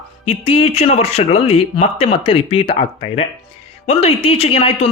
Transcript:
ಇತ್ತೀಚಿನ ವರ್ಷಗಳಲ್ಲಿ ಮತ್ತೆ ಮತ್ತೆ ರಿಪೀಟ್ ಆಗ್ತಾ ಇದೆ. ಒಂದು ಇತ್ತೀಚೆಗೆ ಏನಾಯಿತು?